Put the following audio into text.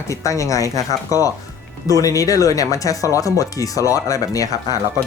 ติดตั้งยังไงนะครับ ก็ดูในนี้ได้เลยเนี่ยมันใช้สล็อตทั้งหมดกี่สล็อตอะไรแบบนี้ครับเราก็